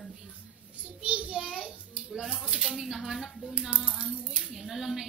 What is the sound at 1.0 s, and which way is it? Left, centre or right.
A child's voice, right.